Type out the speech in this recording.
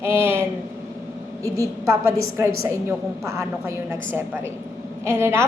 And ipapadescribe sa inyo kung paano kayo nag-separate. And then